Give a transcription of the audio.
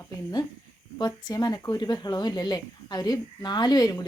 അപ്പോൾ ഇന്ന് പൊച്ചയും മനക്കും ഒരു ബഹളവും ഇല്ലല്ലേ. അവർ നാലുപേരും കൂടി.